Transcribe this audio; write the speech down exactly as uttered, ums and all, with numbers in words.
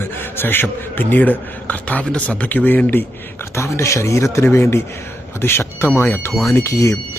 ശേഷം പിന്നീട് കർത്താവിന്റെ സഭയ്ക്ക് വേണ്ടി, കർത്താവിന്റെ ശരീരത്തിന് വേണ്ടി അതിശക്തമായി അധ്വാനിക്കുകയും.